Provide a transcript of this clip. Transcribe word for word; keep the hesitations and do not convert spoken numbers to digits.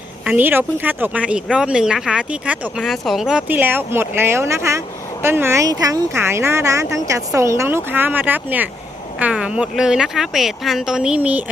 อันนี้เราเพิ่งคัดออกมาอีกรอบหนึ่งนะคะ ที่คัดออกมาสองรอบที่แล้วหมดแล้วนะคะ ต้นไม้ทั้งขายหน้าร้านทั้งจัดส่งทั้งลูกค้ามารับเนี่ย อ่าหมดเลยนะคะแปดพันตอนนี้มี